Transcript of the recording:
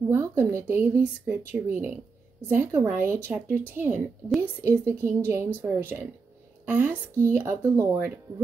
Welcome to Daily Scripture Reading. Zechariah chapter 10. This is the King James Version. Ask ye of the Lord.